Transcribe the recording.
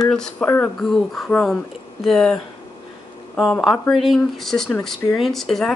Let's fire up Google Chrome. The operating system experience is